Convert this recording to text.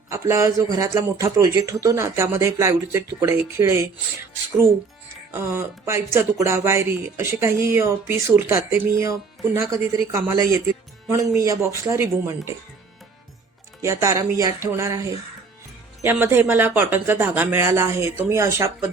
आपला जो घरातला मोठा प्रोजेक्ट होतो ना, त्यामध्ये प्लायवूडचे तुकडे, खिळे, स्क्रू, पाईपचा तुकडा, वायरी असे काही पीस उरतात. ते मी पुन्हा कधीतरी कामाला येतील म्हणून मी या बॉक्सला रिबू म्हणते. या तारा मी यात ठेवणार आहे. यामध्ये मला कॉटनचा धागा मिळाला आहे. तो मी अशा.